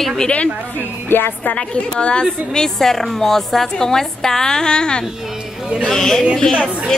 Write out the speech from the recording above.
Y miren, ya están aquí todas mis hermosas. ¿Cómo están? Bien, bien, bien.